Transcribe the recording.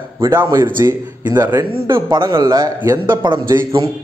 விடாமுயற்சி. இந்த ரெண்டு படங்களில் எந்த படம் ஜெயிக்கும்?